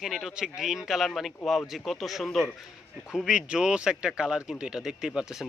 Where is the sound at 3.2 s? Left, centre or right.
Centre.